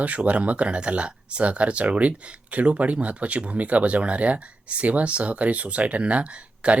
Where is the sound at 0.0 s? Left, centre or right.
Right.